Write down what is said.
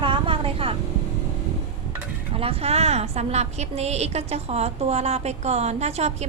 ร้ามากเลยค่ะ เอาละค่ะสำหรับคลิปนี้อีกก็จะขอตัวลาไปก่อน ถ้าชอบคลิป